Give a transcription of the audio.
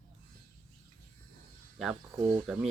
จับคู่ก็มี